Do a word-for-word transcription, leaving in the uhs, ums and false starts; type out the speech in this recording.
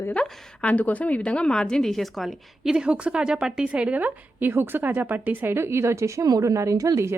కదా, అందుకోసం ఈ విధంగా మార్జిన్ తీసేసుకోవాలి. ఇది హుక్స్ కాజా పట్టీ సైడ్ కదా, ఈ హుక్స్ కాజా పట్టీ సైడ్ ఇది వచ్చేసి మూడున్నర ఇంచులు తీసేసుకోవాలి.